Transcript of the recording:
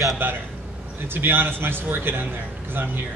Got better. And to be honest, my story could end there because I'm here.